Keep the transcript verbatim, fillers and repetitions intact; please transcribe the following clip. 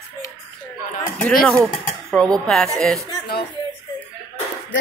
You don't know who Probopass is? No.